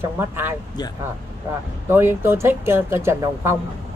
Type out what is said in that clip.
Trong mắt ai. Dạ. Tôi thích Trần Hồng Phong.